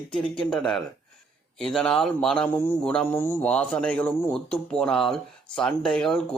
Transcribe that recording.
வைத்திருக்கின்றனர். இதனால் மனமும் குணமும் வாசனைகளும் ஒத்துப்போனால் சண்டைகள்.